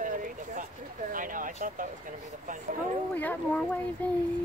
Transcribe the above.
I know, I thought that was going to be the fun. Oh, we got more waving.